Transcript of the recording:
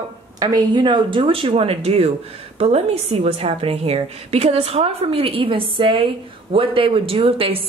I mean, you know, do what you want to do, but let me see what's happening here, because it's hard for me to even say what they would do if they